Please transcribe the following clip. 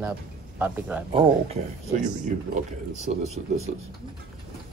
A public library. Oh, okay. So you okay? So this is.